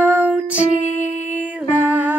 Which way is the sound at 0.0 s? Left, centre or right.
Right.